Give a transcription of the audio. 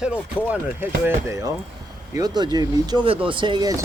새로 교환을 해줘야 돼요. 이것도 지금 이쪽에도 3개.